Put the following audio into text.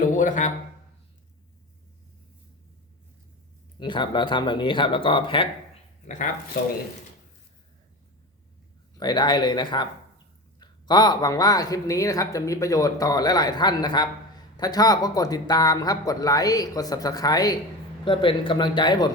รู้นะครับ นะครับ เราทำแบบนี้ครับ แล้วก็แพ็คนะครับ ส่ง ไปได้เลยนะครับ ก็หวังว่าคลิปนี้นะครับ จะมีประโยชน์ต่อหลายๆท่านนะครับ ถ้าชอบก็กดติดตามครับ กดไลค์ กด Subscribe เพื่อเป็นกำลังใจให้ผม